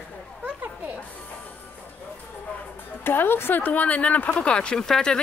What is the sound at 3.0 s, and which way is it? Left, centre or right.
Speech, left.